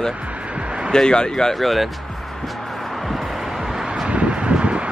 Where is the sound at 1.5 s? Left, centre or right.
Centre.